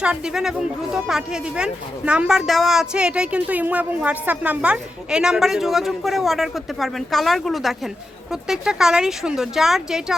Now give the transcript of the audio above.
দিবেন এবং দ্রুত পাঠিয়ে দিবেন। নাম্বার দেওয়া আছে, এটাই কিন্তু ইমো এবং হোয়াটসঅ্যাপ নাম্বার। এই নাম্বারে যোগাযোগ করে অর্ডার করতে পারবেন। কালারগুলো দেখেন, প্রত্যেকটা কালারই সুন্দর, যার যেটা।